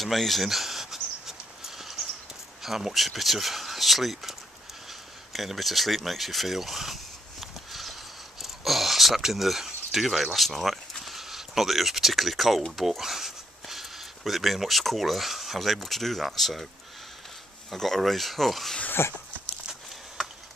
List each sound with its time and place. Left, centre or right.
0.0 s a sound: centre
2.6 s speech: centre
5.3 s a sound: centre
12.7 s speech: centre
17.7 s speech: centre
18.9 s dog: left